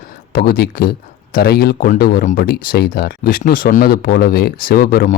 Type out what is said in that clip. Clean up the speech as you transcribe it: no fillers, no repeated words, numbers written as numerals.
பகுதிக்கு தரையில் கொண்டு வரும்படி செய்தார். விஷ்ணு சொன்னது போலவே சிவபெருமான்.